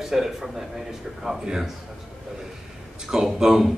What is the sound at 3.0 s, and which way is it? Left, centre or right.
Speech, centre.